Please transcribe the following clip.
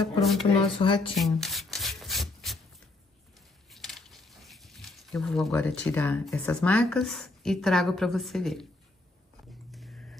Tá pronto o nosso ratinho. Eu vou agora tirar essas marcas e trago pra você ver.